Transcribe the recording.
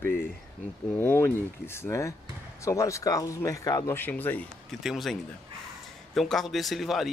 um Onix, né? São vários carros no mercado nós temos aí, que temos ainda. Então um carro desse ele varia.